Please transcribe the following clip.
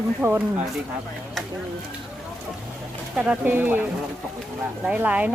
มชน สวัสดีครับ เจ้าหน้าที่ หลายๆ